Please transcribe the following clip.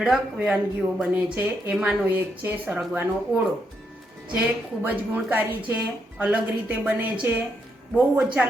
અઢળક વાનગીઓ બને છે. એમાંનો એક છે સરગવાનો ઓળો, જે ખૂબ જ ગુણકારી છે, અલગ રીતે બને છે, બહુ ઓછા.